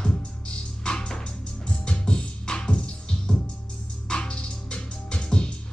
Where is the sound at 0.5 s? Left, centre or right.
Left.